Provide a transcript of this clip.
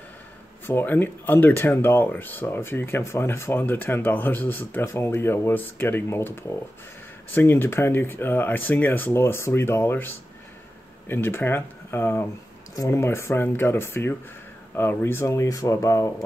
For any under $10. So if you can find it for under $10, this is definitely worth getting multiple. I think in Japan, I think as low as $3 in Japan. One of my friends got a few recently for about